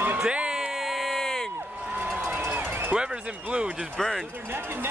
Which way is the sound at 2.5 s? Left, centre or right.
Right.